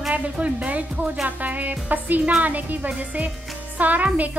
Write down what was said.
है बिल्कुल मेल्ट हो जाता है, पसीना आने की वजह से सारा मेकअप।